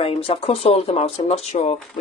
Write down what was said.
Frames. I've cut all of them out. I'm not sure.